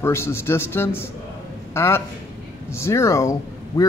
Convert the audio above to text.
versus distance. At 0, we're